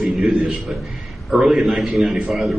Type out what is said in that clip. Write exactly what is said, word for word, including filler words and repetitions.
You knew this, but early in nineteen ninety-five, the